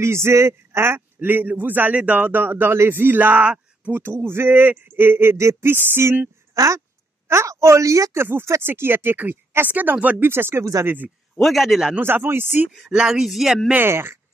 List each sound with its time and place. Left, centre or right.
0.0 s speech: right
3.4 s a sound: right
3.9 s speech: right
6.5 s speech: right
10.2 s speech: right
10.6 s speech: right
11.3 s a man's voice: centre
12.0 s speech: right
12.9 s speech: centre
13.7 s speech: right